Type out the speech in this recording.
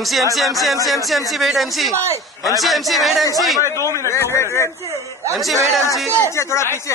MC MC MC MC MC MC wait MC MC MC wait MC 2 minute. MC wait MC. पीछे, थोड़ा पीछे।